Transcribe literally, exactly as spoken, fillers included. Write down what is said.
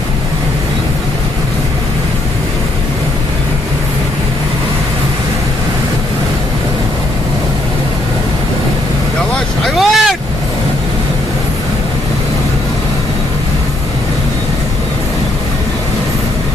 Yavaş hayvan!